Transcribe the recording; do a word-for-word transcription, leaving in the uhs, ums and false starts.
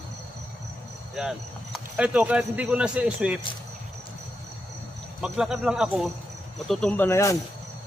Yan. Ito, kahit hindi ko na siya i-sweep, maglakad lang ako, matutumba na yan.